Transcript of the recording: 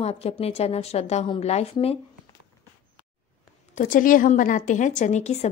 आपके अपने चैनल श्रद्धा home life में। तो चलिए हम बनाते हैं चने की सब्जी।